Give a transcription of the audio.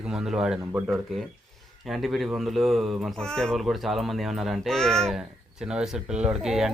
మందులు వాడాను బొడ్డోడికి. యాంటీబయాటిక్ మందులు మన సబ్స్క్రైబర్లు కూడా చాలామంది ఏమన్నారంటే చిన్న వయసు పిల్లలకి.